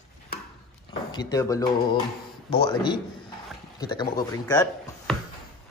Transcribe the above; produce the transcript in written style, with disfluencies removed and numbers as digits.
Kita belum bawa lagi. Kita akan bawa berperingkat.